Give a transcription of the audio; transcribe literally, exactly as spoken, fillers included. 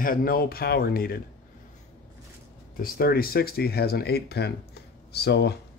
Had no power needed. This thirty sixty has an eight pin, so.